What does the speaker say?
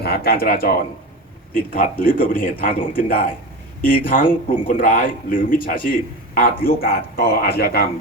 หาการจราจร ติดขัดหรือเกิดอุบัติเหตุทางถนนขึ้นได้ อีกทั้งกลุ่มคนร้ายหรือมิจฉาชีพ อาจถือโอกาสก่ออาชญากรรม